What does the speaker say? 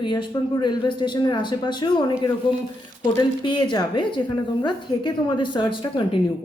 Yesvantpur railway স্টেশনের আশেপাশেও অনেক এরকম হোটেল পেয়ে যাবে, যেখানে তোমরা থেকে তোমাদের সার্চটা কন্টিনিউ।